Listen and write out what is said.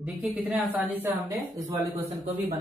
देखिए कितने आसानी से हमने इस वाले क्वेश्चन को भी बना।